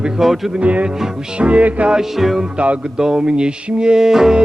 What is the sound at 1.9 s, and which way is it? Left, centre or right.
Music, centre.